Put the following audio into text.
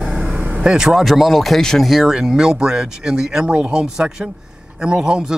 Hey, it's Roger. I'm on location here in Millbridge in the Emerald Homes section. Emerald Homes